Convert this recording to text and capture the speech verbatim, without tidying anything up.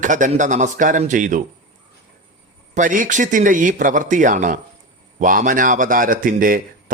ദീർഘദണ്ഡ നമസ്കാരം ചെയ്തു. പരീക്ഷിത്തിന്റെ ഈ പ്രവൃത്തിയാണ് വാമനാവതാരത്തിന്റെ.